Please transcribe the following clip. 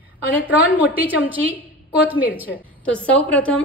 અને 3 મોટી ચમચી કોથમીર છે. તો સૌ પ્રથમ